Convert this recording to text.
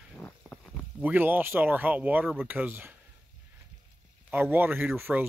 We lost all our hot water because our water heater froze.